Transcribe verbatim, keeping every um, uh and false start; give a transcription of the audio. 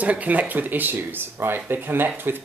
Don't connect with issues, right? They connect with